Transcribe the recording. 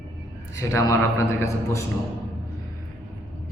সেটা আমার আপনাদের কাছে প্রশ্ন।